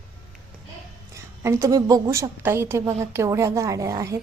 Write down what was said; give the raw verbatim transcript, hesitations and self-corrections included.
आणि तुम्ही बघू शकता, इथे बघा केवढ्या गाड्या आहेत.